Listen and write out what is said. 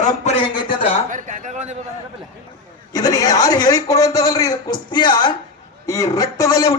ಪರಂಪರೆ ಹೆಂಗೈತಿ ಅಂದ್ರ, ಇದನ್ನ ಯಾರು ಹೇಳಿಕೊಡುವಂತದಲ್ರಿ, ಇದು ಕುಸ್ತಿಯ ಈ ರಕ್ತದಲ್ಲೇ.